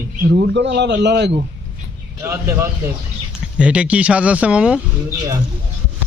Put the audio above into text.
Root গোনা লড়াই গো। অর্ধেক অর্ধেক। এটা কি সাজ আছে মামু? ইউরিয়া।